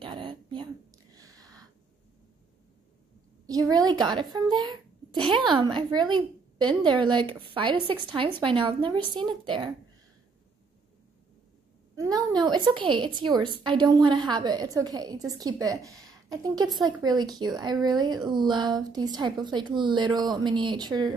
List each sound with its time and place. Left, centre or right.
0.0 s a sound: right
3.4 s a child's voice: centre
11.9 s a woman's voice: centre